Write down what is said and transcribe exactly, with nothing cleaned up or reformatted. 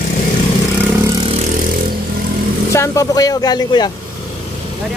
Saan pa po kayo galing, kuya?